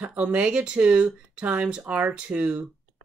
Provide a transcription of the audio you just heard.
Omega 2 times R2.